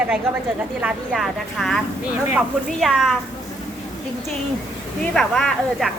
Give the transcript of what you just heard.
ยังไงก็มาเจอกันที่ร้านพี่ยานะคะต้องขอบคุณพี่ยา จริงๆ ที่แบบว่าจาก